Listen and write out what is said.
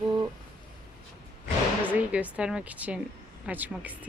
Bu kırmızıyı göstermek için açmak istedim.